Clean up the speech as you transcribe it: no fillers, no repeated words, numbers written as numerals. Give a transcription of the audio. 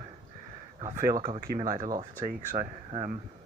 I feel like I've accumulated a lot of fatigue, so.